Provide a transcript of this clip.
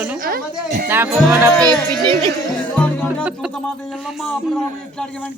నాకు మన పేపింది. దూతమాత ఎల్లమ్మ అప్పుడు రాము ఇట్లా అడిగి.